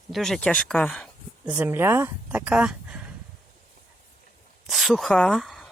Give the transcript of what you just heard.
Дуже тяжка земля така, суха.